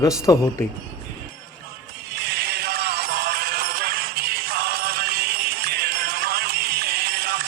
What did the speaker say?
मार्गस्थ होते.